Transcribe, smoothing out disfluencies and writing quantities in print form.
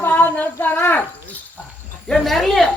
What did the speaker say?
நமஸ்காரம். ஏ மெரலி.